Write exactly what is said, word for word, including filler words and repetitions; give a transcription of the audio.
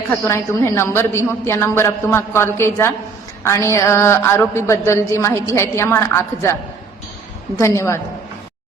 खातूर आणि तुमने नंबर दी हूँ, त्या नंबर अब तुम्हाला कॉल के जा आणि आरोपी बद्दल जी माहिती आहे ती आम्हाला आखजा. धन्यवाद.